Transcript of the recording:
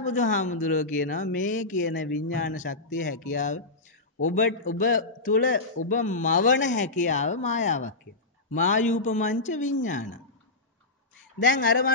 බුදුහාමුදුරුවෝ කියනවා මේ කියන විඥාන ශක්තිය හැකියාව ඔබ තුල ඔබ මවන හැකියාව මායාවක් කියලා. මායූපමංච විඥාන. දැන් අර